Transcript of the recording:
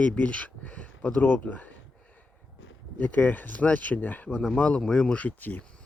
Більш подробно, яке значення вона мала в моєму житті.